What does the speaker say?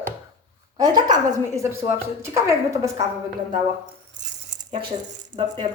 Ale ta kawa zepsuła. Ciekawe, jakby to bez kawy wyglądało. Jak się. Jak